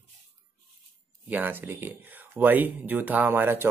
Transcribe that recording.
यहाँ से देखिए y जो था हमारा।